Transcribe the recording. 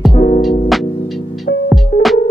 (no speech)